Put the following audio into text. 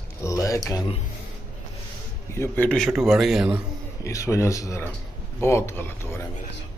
लेकिन ये जो पेटू शेटू बढ़ गया ना, इस वजह से ज़रा बहुत गलत हो रहा है मेरे साथ।